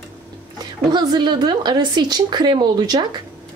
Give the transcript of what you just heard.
Bu hazırladığım arası için krema olacak.